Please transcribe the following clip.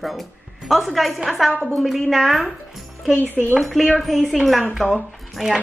Pro. Also guys, yung asawa ko bumili ng casing. Clear casing lang to. Ayan.